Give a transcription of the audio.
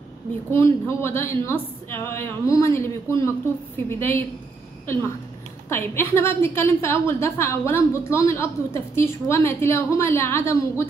بيكون هو ده النص عموما اللي بيكون مكتوب في بداية المحضر. طيب إحنا بقى بنتكلم في أول دفعة. اولا بطلان القبض والتفتيش وما تلاهما لعدم وجود.